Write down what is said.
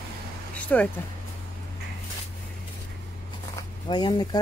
Что это? Военный корабль.